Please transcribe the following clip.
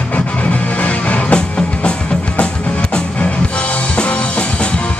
(no speech)